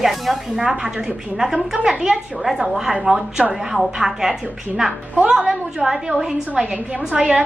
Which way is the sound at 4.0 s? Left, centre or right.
Centre.